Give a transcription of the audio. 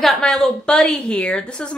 Got my little buddy here. This is